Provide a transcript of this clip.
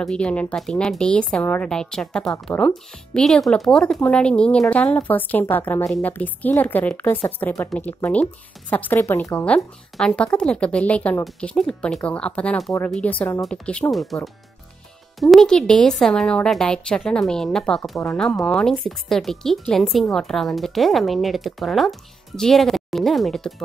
Video என்னென்னு பார்த்தீங்கன்னா டே 7ஓட diet chart தான் பார்க்க போகிறோம். வீடியோக்குள்ளே போகிறதுக்கு முன்னாடி நீங்கள் என்னோட சேனலை ஃபர்ஸ்ட் டைம் பார்க்குற மாதிரி இருந்தால் ப்ளீஸ் கீழே இருக்க red colour subscribe பட்டனை கிளிக் பண்ணி சப்ஸ்கிரைப் பண்ணிக்கோங்க. அண்ட் பக்கத்தில் இருக்க பெல் ஐக்கான் நோட்டிஃபிகேஷனை கிளிக் பண்ணிக்கோங்க. அப்போ தான் நான் போடுற வீடியோஸோட நோட்டிஃபிகேஷன் உங்களுக்கு வரும். இன்றைக்கி டே 7ஓட டயட் சார்ட்டில் நம்ம என்ன பார்க்க போகிறோம்னா, மார்னிங் 6:30க்கு கிளென்சிங் வாட்டராக வந்துட்டு நம்ம என்ன எடுத்துக்க போகிறோம்னா ஜீரக தண்ணி வந்து நம்ம எடுத்துக்க போகிறோம்.